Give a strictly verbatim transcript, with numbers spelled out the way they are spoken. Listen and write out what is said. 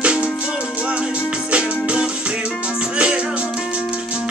For a while, said I'm gonna stay with myself.